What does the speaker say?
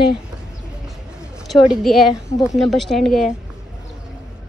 छोड़ दिया है, वो अपने बस स्टैंड गया है।